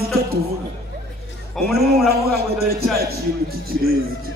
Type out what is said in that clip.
Icyo tuvuga umurimo muravuga ngo dore cya kintu cy'ikirezi.